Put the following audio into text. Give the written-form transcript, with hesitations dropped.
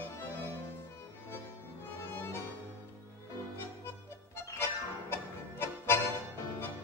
(no speech)